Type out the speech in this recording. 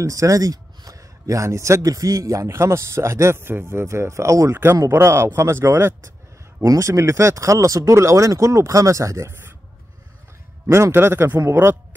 السنة دي يعني تسجل فيه يعني 5 أهداف في أول كام مباراة أو 5 جولات، والموسم اللي فات خلص الدور الأولاني كله ب5 أهداف، منهم 3 كان في مباراة.